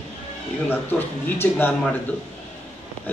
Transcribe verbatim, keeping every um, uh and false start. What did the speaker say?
ಈಗ ಒಂದು ಹತ್ತು ವರ್ಷದ ಈಚೆಗೆ ನಾನು ಮಾಡಿದ್ದು.